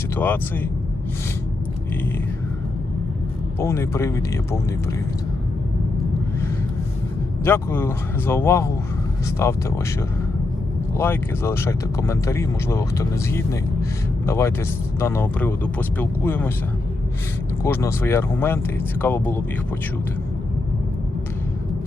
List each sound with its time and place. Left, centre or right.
0.2 s speech: centre
3.6 s speech: centre
7.4 s speech: centre
10.9 s speech: centre
17.6 s speech: centre